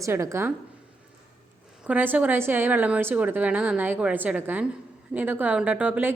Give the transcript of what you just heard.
കുഴച്ചെടുക്കാം. കുറേശ്ശെ കുറേശ്ശെയായി വെള്ളമൊഴിച്ച് കൊടുത്ത് വേണം നന്നായി കുഴച്ചെടുക്കാൻ. ഇനി ഇത് കൗണ്ടർ ടോപ്പിലേക്ക്.